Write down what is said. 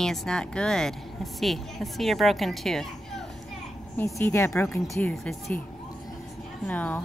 It's not good. Let's see. Let's see your broken tooth. You see that broken tooth? Let's see. No.